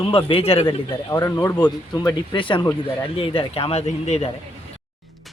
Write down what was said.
ತುಂಬ ಬೇಜಾರದಲ್ಲಿದ್ದಾರೆ. ಅವರನ್ನು ನೋಡ್ಬೋದು, ತುಂಬ ಡಿಪ್ರೆಷನ್ ಹೋಗಿದ್ದಾರೆ. ಅಲ್ಲಿಯೇ ಇದ್ದಾರೆ, ಕ್ಯಾಮರಾದ ಹಿಂದೆ ಇದ್ದಾರೆ.